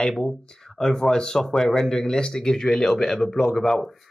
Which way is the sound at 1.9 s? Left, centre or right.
Centre.